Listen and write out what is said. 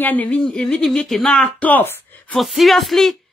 Emwi ni miẹn ke na tough. For seriously,